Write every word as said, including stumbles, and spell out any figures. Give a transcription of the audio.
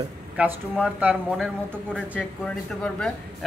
Customer তার মনের মতো করে চেক করে নিতে পারবে।